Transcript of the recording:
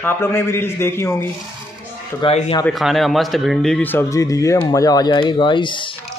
आप लोग ने भी रील्स देखी होंगी। तो गाइस यहाँ पे खाने में मस्त भिंडी की सब्जी दी है, मज़ा आ जाएगी गाइस।